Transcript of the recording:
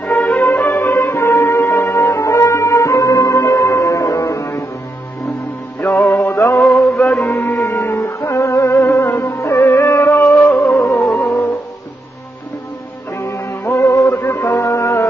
یاد آوریم خسته را، کاین مرغ.